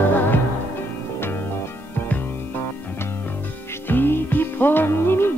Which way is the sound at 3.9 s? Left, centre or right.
Left.